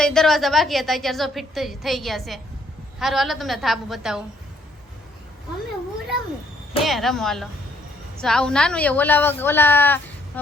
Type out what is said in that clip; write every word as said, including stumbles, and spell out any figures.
દરવાજા બાકી હતા, અત્યારે જો ફિટ થઈ થઈ ગયા છે. સારું, હાલો તમને ધાબુ બતાવું. મમ્મી, હું રમું. હે, રમો, હાલો. જો આવું નાનું એ ઓલા વગ- ઓલા.